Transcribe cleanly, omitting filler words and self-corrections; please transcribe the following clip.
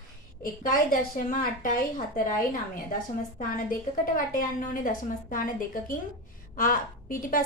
1.849. දශම ස්ථාන දෙකකට වට යන්න ඕනේ. දශම ස්ථාන දෙකකින් පිටිපස්ස.